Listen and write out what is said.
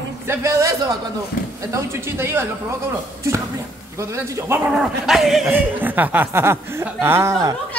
Se feo de eso, va, cuando está un chuchito ahí, va, y lo provoca uno. Chucho, mira. Y cuando viene el chucho, ¡ay! Ah.